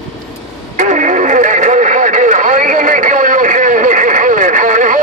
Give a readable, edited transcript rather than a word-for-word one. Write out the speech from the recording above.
Hey, 25, how you gonna make it with no transmission fluid? 44.